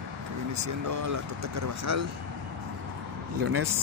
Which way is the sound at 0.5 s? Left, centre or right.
Right.